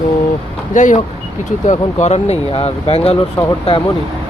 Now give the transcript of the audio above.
তো যাই হোক, কিছু তো এখন করার নেই। আর ব্যাঙ্গালোর শহরটা এমনই।